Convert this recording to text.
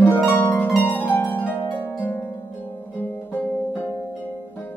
(no speech)